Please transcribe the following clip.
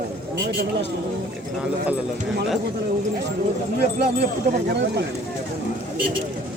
నాలుగు పళ్ళలో ఉన్నాయంట. నువ్వు ఎప్పుడు.